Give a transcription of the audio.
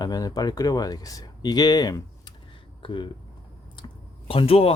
라면을 빨리 끓여봐야 되겠어요. 이게 그 건조.